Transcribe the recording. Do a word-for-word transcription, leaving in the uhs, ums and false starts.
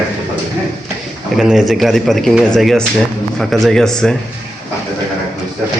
এখানে যে গাড়ি পার্কিং এর জায়গা আছে, ফাঁকা জায়গা আছে। পাঁচটা টাকা রাখা হয়েছে।